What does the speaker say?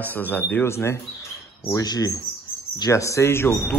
Graças a Deus, né? Hoje, dia 6 de outubro.